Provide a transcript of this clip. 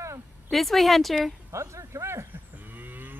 This way, Hunter. Hunter, come here.